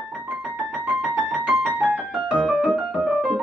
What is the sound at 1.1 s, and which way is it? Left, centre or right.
Music, centre.